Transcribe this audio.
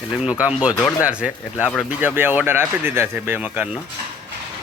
એટલે એમનું કામ બહુ જોરદાર છે. એટલે આપણે બીજા બે ઓર્ડર આપી દીધા છે બે મકાનનો.